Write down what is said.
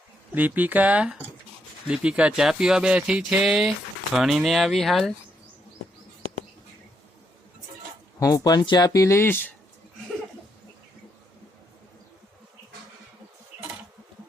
દીપિકા, દીપિકા ચા પીવા બેઠી છે, ભણીને આવી હાલ. હું પણ ચા પી લઈશ.